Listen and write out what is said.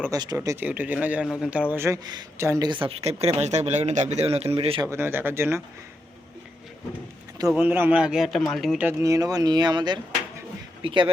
প্রকাশ টোটেজ YouTube channel. যারা নতুন তারা অবশ্যই চ্যানেলটিকে সাবস্ক্রাইব করে পাশে থাকা বেল আইকনে দাবিয়ে দেবে নতুন ভিডিও সর্বপ্রথমে দেখার জন্য। তো বন্ধুরা, আমরা আগে একটা মাল্টিমিটার নিয়ে নেবো, নিয়ে আমাদের পিক।